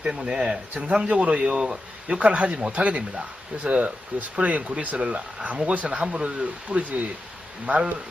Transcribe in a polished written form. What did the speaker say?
때문에 정상적으로 역할을 하지 못하게 됩니다. 그래서 그 스프레이 그리스를 아무 곳에나 함부로 뿌리지.